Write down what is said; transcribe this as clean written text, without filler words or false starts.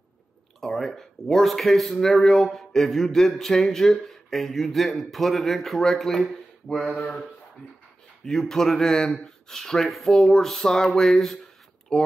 All right. Worst case scenario, if you did change it and you didn't put it in correctly, whether you put it in straight forward, sideways, or